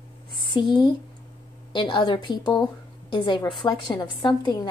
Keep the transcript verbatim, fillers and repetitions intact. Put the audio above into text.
see in other people is a reflection of something.